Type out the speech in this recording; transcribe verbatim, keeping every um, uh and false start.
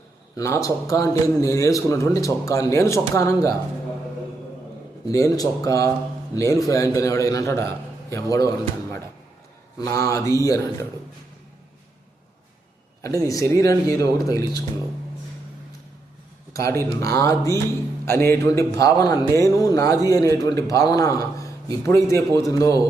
నా చొక్కా అంటే ఏంది? నేను వేసుకున్నటువంటి చొక్కా, నేను చొక్కానంగా, నేను చొక్కా, నేను ప్యాంట్ అని ఎవడైనా అంటాడా? ఎవడో అనమాట. నాది అని అంటాడు. అంటే నీ శరీరానికి ఏదో ఒకటి తగిలించుకున్నావు. కాబట్టి నాది అనేటువంటి భావన, నేను నాది అనేటువంటి భావన ఎప్పుడైతే పోతుందో.